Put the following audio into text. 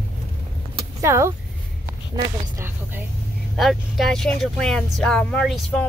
So, I'm not gonna stop, okay? Guys, change of plans. Marty's phone.